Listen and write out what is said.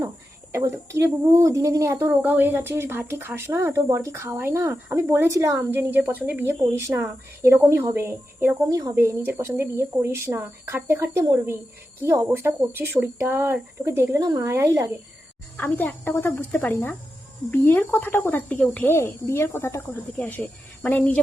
এ বলতো, কিরে বুবু, দিনে দিনে এত রোগা হয়ে যাচ্ছিস, ভাত কি খাস না? তোর বর কি খাওয়ায় না? আমি বলেছিলাম যে নিজের পছন্দে বিয়ে করিস না, এরকমই হবে, এরকমই হবে, নিজের পছন্দে বিয়ে করিস না, খাটতে খাটতে মরবি, কি অবস্থা করছিস শরীরটার, তোকে দেখলে না মায়াই লাগে। আমি তো একটা কথা বুঝতে পারি না, বিয়ের কথাটা কোথার থেকে উঠে, বিয়ের কথাটা কোথা থেকে আসে? মানে নিজে।